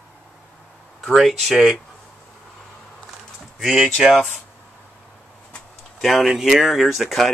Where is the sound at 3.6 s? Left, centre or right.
Centre.